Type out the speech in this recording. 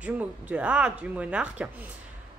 du monarque.